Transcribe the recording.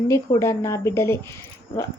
కూడా నా బిడ్డలే.